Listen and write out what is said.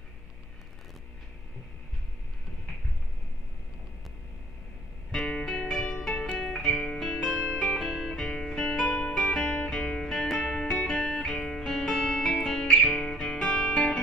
(no speech)